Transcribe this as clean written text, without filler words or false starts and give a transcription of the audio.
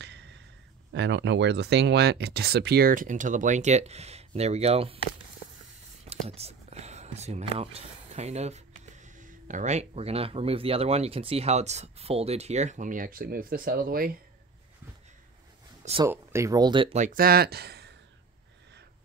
I don't know where the thing went. It disappeared into the blanket. And there we go. Let's zoom out, kind of. All right, we're gonna remove the other one. You can see how it's folded here. Let me actually move this out of the way. So they rolled it like that.